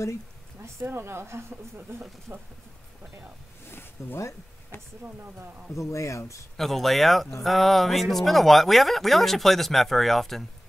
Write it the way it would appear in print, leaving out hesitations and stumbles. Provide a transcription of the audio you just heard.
I still don't know how the layout. The what? I still don't know the layout. Oh, the layout? No. I mean, it's been a while. We don't actually play this map very often.